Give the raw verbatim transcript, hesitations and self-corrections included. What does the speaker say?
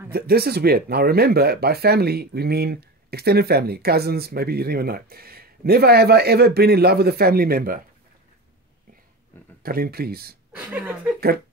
Th- this is weird. Now remember, by family, we mean extended family, cousins, maybe you don't even know. Never have I ever been in love with a family member. Carlene, please. Car-